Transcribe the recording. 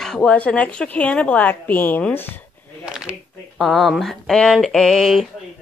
Was an extra can of black beans, and a